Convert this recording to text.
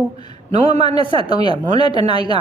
နိုဝင်ဘာ23ရက်မွန်းလွဲတနာရီက